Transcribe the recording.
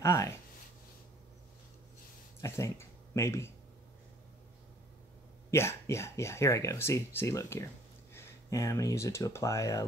I think, maybe. Yeah. Here I go. See, look here. And I'm going to use it to apply a